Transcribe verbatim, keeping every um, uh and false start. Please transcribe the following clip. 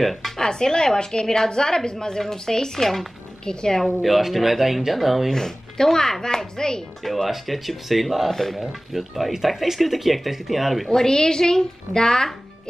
Ah, sei lá, eu acho que é Emirados Árabes, mas eu não sei se é um... O que que é o... Eu acho que não é da Índia não, hein, mano. Então, ah, vai, diz aí. Eu acho que é tipo, sei lá, tá ligado? De outro país. Tá, tá escrito aqui, é que tá escrito em árabe. Origem da